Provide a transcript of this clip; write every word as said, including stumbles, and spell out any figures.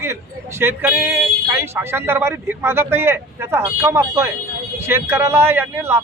शेतकरी काही शासन दरबारी भीक मागत नाहीये, त्याचा हक्क मागतोय. शेतकऱ्याला यांनी लाख.